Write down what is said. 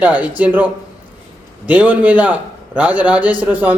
ఇచ్చిండ్రో దేవుని మీద రాజరాజేశ్వర స్వామి.